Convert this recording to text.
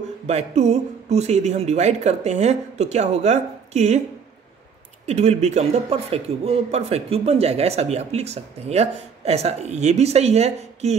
Bye 2, 2 से यदि हम डिवाइड करते हैं तो क्या होगा कि it will become the perfect cube, वो परफेक्ट क्यूब बन जाएगा, ऐसा भी आप लिख सकते हैं। या ऐसा ये भी सही है कि।